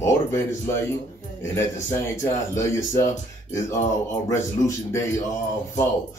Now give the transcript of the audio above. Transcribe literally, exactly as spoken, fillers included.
Motivators love you. And at the same time, love yourself is uh, on Resolution Day uh, four.